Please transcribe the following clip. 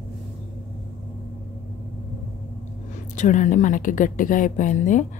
చూడండి, మనకి గట్టిగా అయిపోయింది.